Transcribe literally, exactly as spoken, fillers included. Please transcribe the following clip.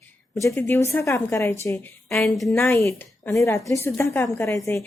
म्हणजे ते दिवसा काम करायचे, अँड नाईट, आणि रात्रीसुद्धा काम करायचे.